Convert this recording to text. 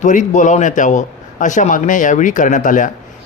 त्वरित बोलावण्यात यावं, अशा मागण्या यावेळी करण्यात आल्या.